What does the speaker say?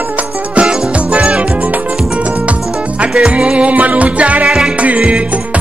Ate mu malu jararanti.